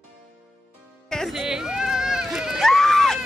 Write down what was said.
Sí.